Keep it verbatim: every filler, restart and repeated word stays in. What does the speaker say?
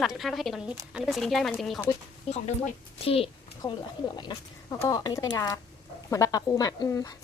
สามจุดห้าก็ให้กินตัวนี้ อันนี้เป็น syringe ที่ได้มาจริงๆมีของอุ๊ยมีของเดิมด้วยที่คงเหลือที่เหลือไว้นะ แล้วก็อันนี้จะเป็นยาเหมือนแบบปรับภูมิอ่ะอืม